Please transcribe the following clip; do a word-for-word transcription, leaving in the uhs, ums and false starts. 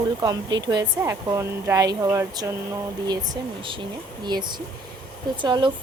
Full complete হয়েছে, এখন dry হওয়ার জন্য দিয়েছে, মেশিনে দিয়েছি। তো চলো।